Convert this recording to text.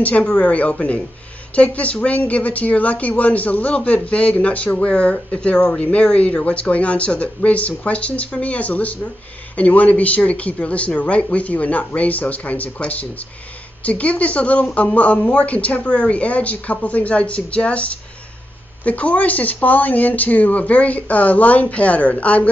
Contemporary opening. Take this ring, give it to your lucky one is a little bit vague. I'm not sure where, if they're already married or what's going on, so that raised some questions for me as a listener. And you want to be sure to keep your listener right with you and not raise those kinds of questions. To give this a more contemporary edge, a couple things I'd suggest. The chorus is falling into a very line pattern. I'm